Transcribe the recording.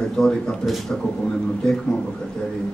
Retorika pred tako pomembno tekmo, v kateri.